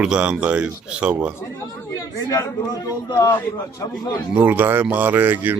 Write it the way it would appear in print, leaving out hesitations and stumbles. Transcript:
Nurdağı'ndayız bu sabah. Nurdağ mağaraya girmek.